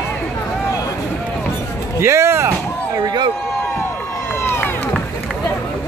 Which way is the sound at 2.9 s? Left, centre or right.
Right.